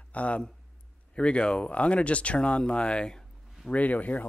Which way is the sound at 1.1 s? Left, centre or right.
Left.